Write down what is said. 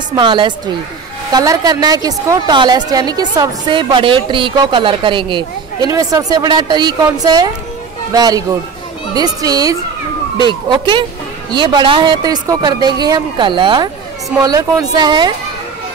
Smallest tree. Colour करना है किसको? टॉलेस्ट, यानी कि सबसे बड़े ट्री को कलर करेंगे। इनमें सबसे बड़ा ट्री कौन सा है? Very good, this tree is big. Okay, ये बड़ा है तो इसको कर देंगे हम कलर। स्मॉलर कौन सा है?